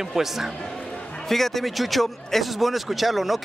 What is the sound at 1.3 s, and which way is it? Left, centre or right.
Speech, centre.